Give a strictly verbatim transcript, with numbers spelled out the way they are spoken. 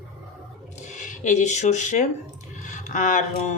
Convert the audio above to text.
এই যে সর্ষে আর।